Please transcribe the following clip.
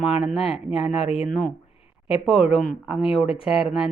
ഞാൻ അറിയുന്നു. എപ്പോഴും അങ്ങയോട് ചേർന്ന്.